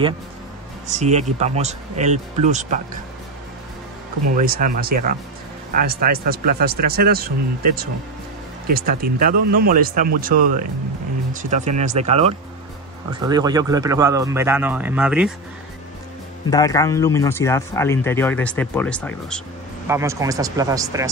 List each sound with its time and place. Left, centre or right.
0.8 s speech: centre
4.4 s speech: right; by 15.3 s centre
16.4 s speech: centre
19.9 s speech: centre